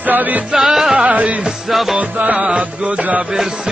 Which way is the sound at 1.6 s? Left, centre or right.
Centre.